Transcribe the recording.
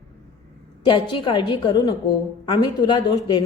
त्याची काळजी करू नको. आम्ही तुला दोष देणार.